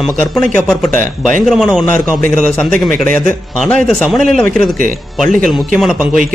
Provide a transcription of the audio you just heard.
நம்ம கற்பனைக்கு அப்பாற்பட்ட பயங்கரமான ஒன்னா இருக்கும் அப்படிங்கறத சந்தேகமே கிடையாது. ஆனா இதை சமநிலையில வைக்கிறதுக்கு பள்ளிகள் முக்கியமான பங்கு வகிக்குது.